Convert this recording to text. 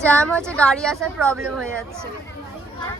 Jam হচ্ছে, গাড়ি আসার প্রবলেম হয়ে যাচ্ছে।